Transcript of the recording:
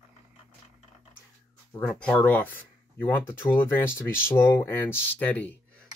We're going to part off. You want the tool advance to be slow and steady.